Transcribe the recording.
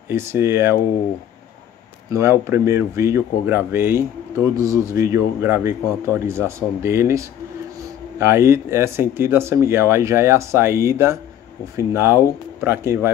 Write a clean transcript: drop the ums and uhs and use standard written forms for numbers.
Esse não é o primeiro vídeo que eu gravei. Todos os vídeos eu gravei com autorização deles. Aí é sentido a São Miguel. Aí já é a saída, o final, para quem vai.